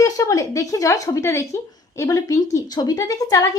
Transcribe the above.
এসে বলে, দেখি জয় ছবিটা দেখি। এই বলে পিঙ্কি ছবিটা দেখে চালাকি।